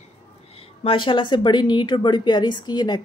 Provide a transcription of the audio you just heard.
माशाल्लाह से बड़ी नीट और बड़ी प्यारी इसकी ये नेक।